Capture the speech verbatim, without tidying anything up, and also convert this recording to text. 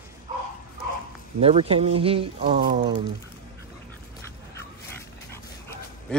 Never came in heat. Um,